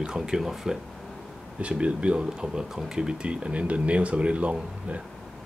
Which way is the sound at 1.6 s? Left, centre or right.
Right.